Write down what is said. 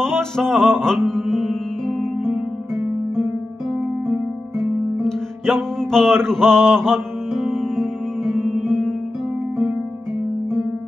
Yang perlahan.